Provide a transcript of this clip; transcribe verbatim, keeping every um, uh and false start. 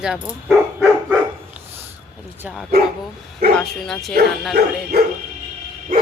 যাবো, চা খাবো, বাসন আছে রান্নাঘরে।